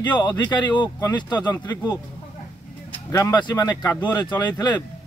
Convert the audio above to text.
ଅଧିକାରୀ ଓ କନିଷ୍ଠ ଯନ୍ତ୍ରୀକୁ ଗ୍ରାମବାସୀମାନେ କାଦୁଅରେ ଚଳାଇଥିଲେ।